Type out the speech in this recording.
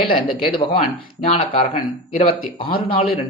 இந்த கேது பகவான் ஞானக்காரகன். 26/4.